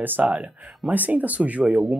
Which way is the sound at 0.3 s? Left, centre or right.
Right.